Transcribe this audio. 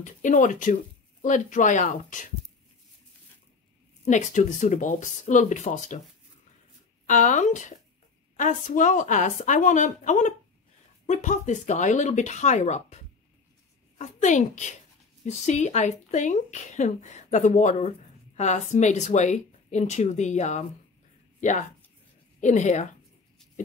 In order to let it dry out next to the pseudobulbs a little bit faster. And as well as I wanna repot this guy a little bit higher up. I think, you see, I think that the water has made its way into the, yeah, in here.